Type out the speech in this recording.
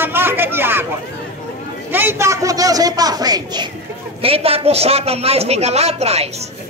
A marca de água. Quem tá com Deus vem pra frente. Quem tá com Satanás fica lá atrás.